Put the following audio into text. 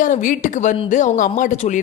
வீட்டுக்கு வந்து அவங்க அம்மாட்ட சொல்லி.